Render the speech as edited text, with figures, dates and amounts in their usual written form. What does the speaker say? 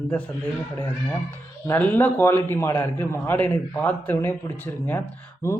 எந்த சந்தேகமும் கிடையாதுங்க. நல்ல குவாலிட்டி மாடாக இருக்குது. மாடு எனக்கு பார்த்தவொடனே பிடிச்சிருங்க.